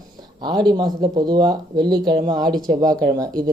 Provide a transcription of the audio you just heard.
ஆடி மாதத்தில் பொதுவாக வெள்ளிக்கிழமை, ஆடி செவ்வாய்க்கிழமை இது.